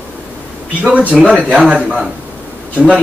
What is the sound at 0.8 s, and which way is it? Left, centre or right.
A man's voice, right.